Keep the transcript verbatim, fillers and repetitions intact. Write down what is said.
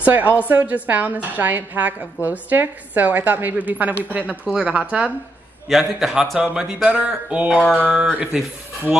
So I also just found this giant pack of glow sticks. So I thought maybe it'd be fun if we put it in the pool or the hot tub. Yeah, I think the hot tub might be better, or if they float.